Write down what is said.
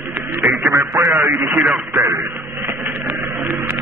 en que me pueda dirigir a ustedes.